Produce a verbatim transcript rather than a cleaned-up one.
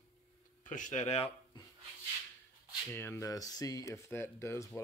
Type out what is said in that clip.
Push that out and uh, see if that does what